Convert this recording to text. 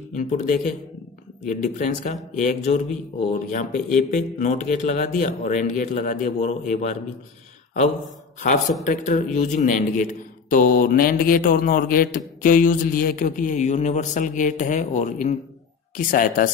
Input देखे ये difference का ए XOR B, और यहाँ पे ए पे not gate लगा दिया और एंड गेट लगा दिया बोरो ए बार बी। अब half subtractor using NAND gate, तो नैंड गेट और नॉर गेट क्यों यूज लिया, क्योंकि ये यूनिवर्सल गेट है और इनकी सहायता।